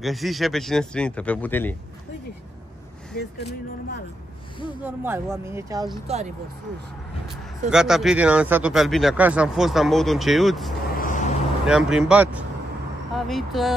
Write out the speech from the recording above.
Găsiți și pe cine strimită, pe butelie. Uite, vezi că nu-i normală. Nu-s normal, oamenii ăștia ajutoare vor sluji. Gata, prieteni, am lăsat-o pe Albina acasă, am fost, am băut un ceiuț, ne-am plimbat. A venit.